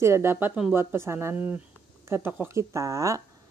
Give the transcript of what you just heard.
Tidak dapat membuat pesanan ke toko kita.